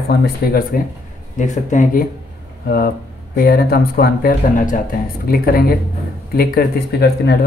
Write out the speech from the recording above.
Phone में speakers के देख सकते हैं कि पेयर है, तो हम इसको अनपेयर करना चाहते हैं। इस पर क्लिक करेंगे, क्लिक करते स्पीकर्स के नेटवर्क।